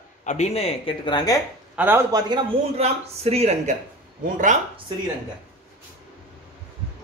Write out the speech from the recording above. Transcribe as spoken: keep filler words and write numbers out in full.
அப்படின்னு கேட்டுக்கிறாங்க. அதாவது பார்த்தீங்கன்னா மூன்றாம் ஸ்ரீரங்கர், மூன்றாம் ஸ்ரீரங்கர்.